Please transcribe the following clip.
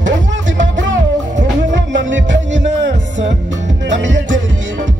Owu adi ma bro, owu wa ma me pɛ nyinaa sa, na meyɛ dɛ ni.